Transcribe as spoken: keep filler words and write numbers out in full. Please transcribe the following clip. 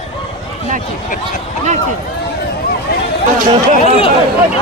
என்னாச்சு என்னாச்சு?